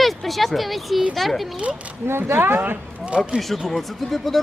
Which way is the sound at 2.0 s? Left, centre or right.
Right.